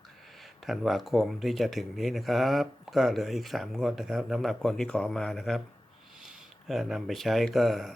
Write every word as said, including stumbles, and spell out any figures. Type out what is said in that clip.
ธันวาคมที่จะถึงนี้นะครับ ก็เหลืออีก สาม งวดนะครับสำหรับคนที่ขอมานะครับ นำไปใช้ก็